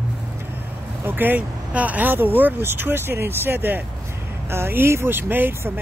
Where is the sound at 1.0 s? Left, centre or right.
Right.